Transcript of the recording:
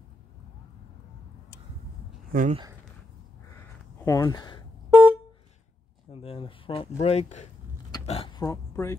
And horn, and then front brake, front brake.